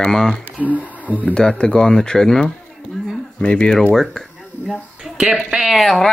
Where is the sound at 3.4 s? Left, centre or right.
Left.